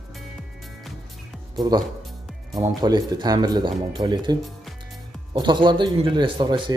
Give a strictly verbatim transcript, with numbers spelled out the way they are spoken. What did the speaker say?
Burada hamam tualetdir, təmirlidir hamam tualeti. Otaqlarda yüngül restavrasiya.